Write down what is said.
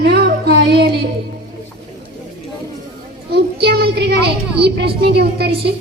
ಹೇಳಿ. ಮುಖ್ಯಮಂತ್ರಿಗಳೇ, ಈ ಪ್ರಶ್ನೆಗೆ ಉತ್ತರಿಸಿ.